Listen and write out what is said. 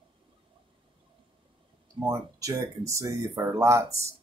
I'm going to check and see if our lights